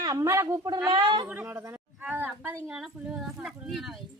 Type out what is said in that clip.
அம்மால கூப்பிடல. அப்பா திங்கிறானா புள்ளி தான் சாப்பிடுங்க.